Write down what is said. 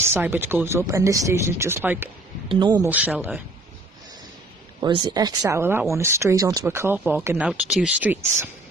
Side which goes up, and this station is just like a normal shelter. Whereas the exit out of that one is straight onto a car park and out to two streets.